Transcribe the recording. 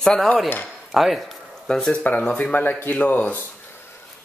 Zanahoria. A ver, entonces para no firmarle aquí los.